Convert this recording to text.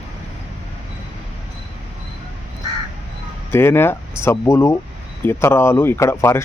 తేనె, సబ్బులు, ఇతరాలు ఇక్కడ ఫారెస్ట్.